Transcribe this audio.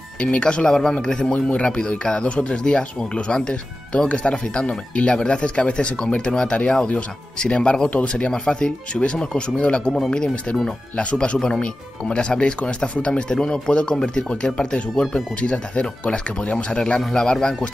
En mi caso la barba me crece muy muy rápido y cada 2 o 3 días, o incluso antes, tengo que estar afeitándome, y la verdad es que a veces se convierte en una tarea odiosa. Sin embargo, todo sería más fácil si hubiésemos consumido la Akuma no Mi de Mr. Uno, la Supa Supa no Mi. Como ya sabréis, con esta fruta Mr. Uno puede convertir cualquier parte de su cuerpo en cuchillas de acero, con las que podríamos arreglarnos la barba en cuestión